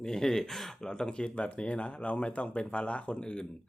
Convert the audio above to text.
นี่เราต้องคิดแบบนี้นะ เราไม่ต้องเป็นภาระคนอื่น